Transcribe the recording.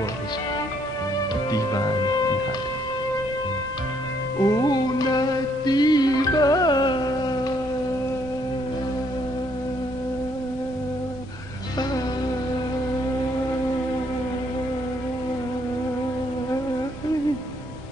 Was Divine Night. Oh, night divine.